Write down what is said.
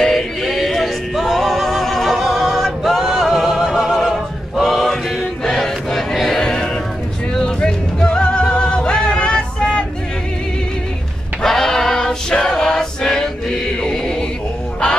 Baby was born, born, born in Bethlehem. Children, go where I send thee. How shall I send thee?